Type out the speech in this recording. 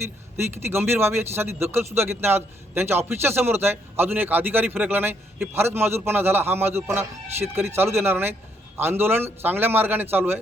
तर ही किती गंभीर बाब आहे, याची साधी दखलसुद्धा घेत नाही. आज त्यांच्या ऑफिसच्या समोरच आहे, अजून एक अधिकारी फिरकला नाही. हे फारच माजूरपणा झाला. हा माजूरपणा शेतकरी चालू देणार नाहीत. आंदोलन चांगल्या मार्गाने चालू आहे.